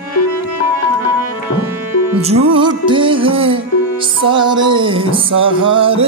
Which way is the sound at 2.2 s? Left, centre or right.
Centre.